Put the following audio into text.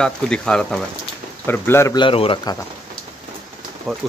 रात को दिखा रहा था मैं, पर ब्लर ब्लर हो रखा था। और।